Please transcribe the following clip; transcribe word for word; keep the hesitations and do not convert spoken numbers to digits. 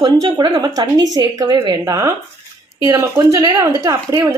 கொஞ்சம் கூட நம்ம தண்ணி சேர்க்கவே வேண்டாம். இது நம்ம கொஞ்ச நேரம் வந்துட்டு அப்படியே வந்து.